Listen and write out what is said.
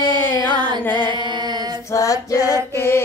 आने सच के।